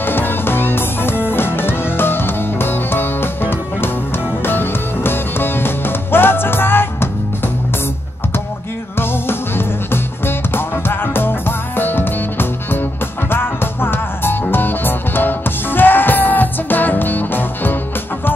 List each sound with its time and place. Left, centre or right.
0.0 s music: left
8.9 s music: left